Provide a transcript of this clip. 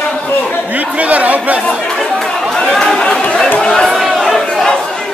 მივთვრე და რა უფრა.